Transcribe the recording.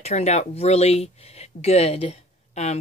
Turned out really good.